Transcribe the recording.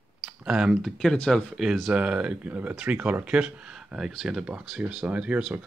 The kit itself is a three-color kit. You can see on the box here, side here, so it